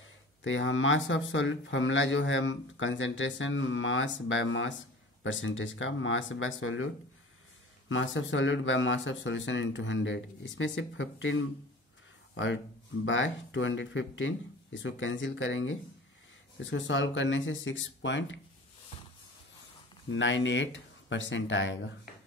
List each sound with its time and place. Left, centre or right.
0.0 s speech: left
7.9 s speech: left
13.0 s speech: left
20.1 s speech: left